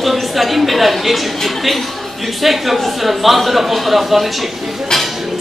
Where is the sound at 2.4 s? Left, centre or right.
Centre.